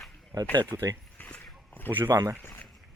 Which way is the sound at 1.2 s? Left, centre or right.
Left.